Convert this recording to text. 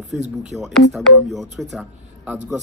Facebook, yɛwɔ Instagram, yɛwɔ Twitter at.